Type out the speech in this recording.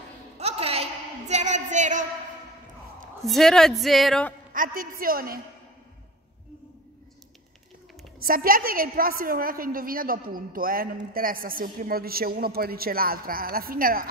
Ok, 0-0. 0-0. Attenzione. Sappiate che il prossimo quello che indovina do punto, non mi interessa se un primo lo dice uno poi dice l'altra. Alla fine.